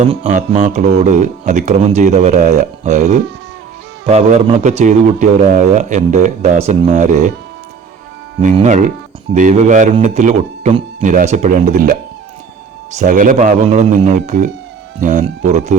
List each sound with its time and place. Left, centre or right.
0.0 s speech: right
8.4 s speech: right